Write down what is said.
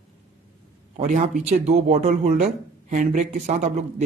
और यहाँ पीछे दो bottle holder hand brake के साथ आप लोग।